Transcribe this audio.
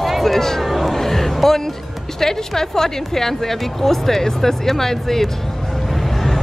Und stellt euch mal vor den Fernseher, wie groß der ist, dass ihr mal seht.